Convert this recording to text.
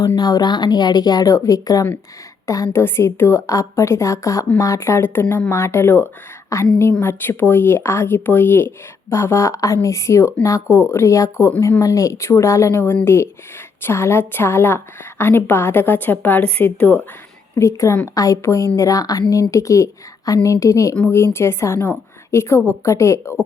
ఉన్నావురా అని అడిగాడు విక్రమ్. దాంతో సిద్ధు అప్పటిదాకా మాట్లాడుతున్న మాటలు అన్నీ మర్చిపోయి ఆగిపోయి, బావా I miss you, నాకు రియాకు మిమ్మల్ని చూడాలని ఉంది చాలా చాలా అని బాధగా చెప్పాడు సిద్ధు. విక్రమ్, అయిపోయిందిరా, అన్నింటినీ ముగించేశాను, ఇక ఒక్కటే.